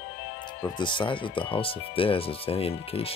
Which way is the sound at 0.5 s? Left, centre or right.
Centre.